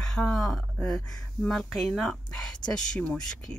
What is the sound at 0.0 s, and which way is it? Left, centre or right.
Speech, centre.